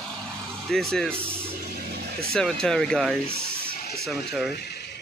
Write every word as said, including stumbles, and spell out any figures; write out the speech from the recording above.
This is the cemetery, guys. The cemetery.